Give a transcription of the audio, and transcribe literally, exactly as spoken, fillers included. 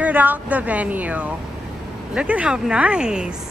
Out the venue. Look at how nice.